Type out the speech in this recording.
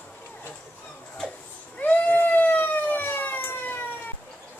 (no speech)